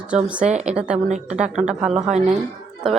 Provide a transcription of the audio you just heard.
জমছে, এটা তেমন একটা ঢাকনাটা ভালো হয় নাই। তবে।